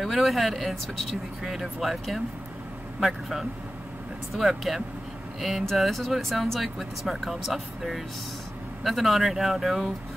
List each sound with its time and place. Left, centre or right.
0.0 s speech: centre